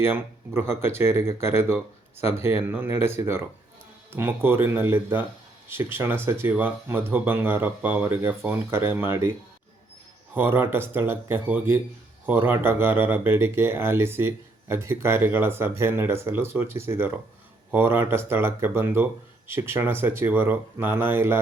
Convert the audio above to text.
ಗೃಹ ಕಚೇರಿಗೆ ಕರೆದು ಸಭೆಯನ್ನು ನಡೆಸಿದರು. ತುಮಕೂರಿನಲ್ಲಿದ್ದ ಶಿಕ್ಷಣ ಸಚಿವ ಮಧು ಬಂಗಾರಪ್ಪ ಅವರಿಗೆ ಫೋನ್ ಕರೆ ಮಾಡಿ. ಹೋರಾಟ ಸ್ಥಳಕ್ಕೆ ಹೋಗಿ ಹೋರಾಟಗಾರರ ಬೇಡಿಕೆ ಆಲಿಸಿ ಅಧಿಕಾರಿಗಳ ಸಭೆ ನಡೆಸಲು ಸೂಚಿಸಿದರು. ಹೋರಾಟ ಸ್ಥಳಕ್ಕೆ ಬಂದು ಶಿಕ್ಷಣ ಸಚಿವರು ನಾನಾ.